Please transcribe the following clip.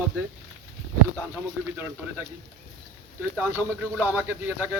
মধ্যে কিছু ত্রাণ সামগ্রী বিতরণ করে থাকি। তো এই ত্রাণ সামগ্রীগুলো আমাকে দিয়ে থাকে।